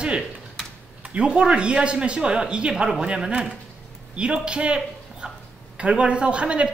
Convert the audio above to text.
사실 요거를 이해하시면 쉬워요. 이게 바로 뭐냐면은 이렇게 결과를 해서 화면에.